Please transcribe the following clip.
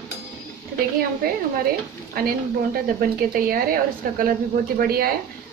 तो देखिए यहाँ पे हमारे अनियन बोंडा बन के तैयार है और इसका कलर भी बहुत ही बढ़िया है।